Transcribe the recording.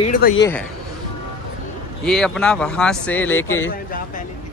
भीड़ तो ये है, ये अपना वहाँ से लेके।